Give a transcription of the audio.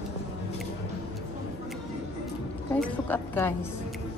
Guys, look at guys.